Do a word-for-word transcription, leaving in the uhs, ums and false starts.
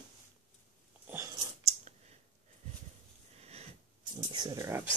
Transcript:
Let me set her up.